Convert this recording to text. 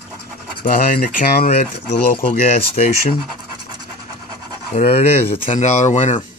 Behind the counter at the local gas station. So there it is, a $10 winner.